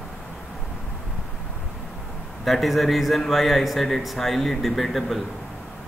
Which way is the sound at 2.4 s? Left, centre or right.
Centre.